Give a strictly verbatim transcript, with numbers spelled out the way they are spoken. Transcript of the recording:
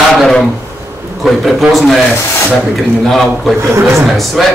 Radarom koji prepoznaje, dakle, kriminal, koji prepoznaje sve.